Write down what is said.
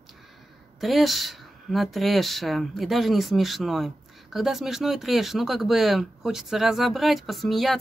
Трэш на трэше, и даже не смешной. Когда смешной трэш, ну как бы хочется разобрать, посмеяться.